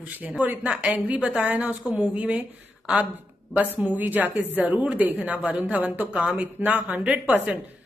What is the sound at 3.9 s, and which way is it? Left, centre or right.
Speech, right.